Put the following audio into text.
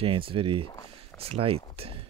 It's very slight.